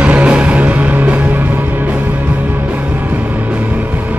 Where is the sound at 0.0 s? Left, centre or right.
Right.